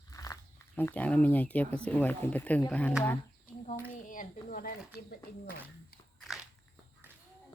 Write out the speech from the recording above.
หลังจากนั้นแม่ใหญ่เขียวก็สิอวยขึ้นไปเทิงไปหาหลาน กินของมีอันเป็นนัวได้เลยกินเบิดเอ็นหน่อย